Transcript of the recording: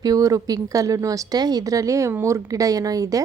Pure ಪಿಂಕಲ್ಲೂ ಅಷ್ಟೇ. ಇದರಲ್ಲಿ 3 ಗಿಡ ಏನೋ ಇದೆ.